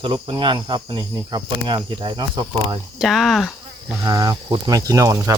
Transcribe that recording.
สรุปผลงานครับนี่ครับผลงานที่ได้เนาะสกอย จ้า มาหาขุดแมงจีโนนครับ